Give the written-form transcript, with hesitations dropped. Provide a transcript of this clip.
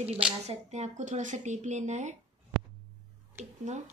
भी बना सकते हैं। आपको थोड़ा सा टेप लेना है इतना।